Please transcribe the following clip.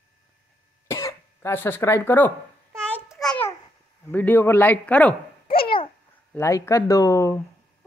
का सब्सक्राइब करो, वीडियो को लाइक करो, लाइक कर दो।